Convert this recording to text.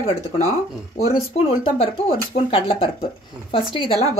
எடுத்துக்கணும். ஒரு ஸ்பூன் உளுத்தம்பருப்பு, ஒரு ஸ்பூன் கடலைப்பருப்பு. ஃபஸ்ட்டு இதெல்லாம்.